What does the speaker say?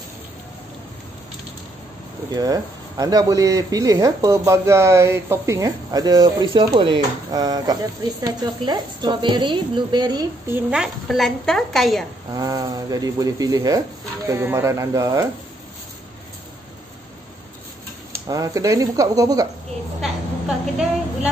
Itu dia. Anda boleh pilih pelbagai topping. Ada perisa apa ni, Kak? Ada perisa coklat, strawberry, blueberry, peanut, pelanta, kaya. Jadi boleh pilih kegemaran anda. Kedai ni buka pukul apa, Kak? Okay, start buka kedai bulan